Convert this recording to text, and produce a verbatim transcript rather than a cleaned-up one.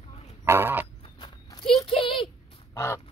Kiki!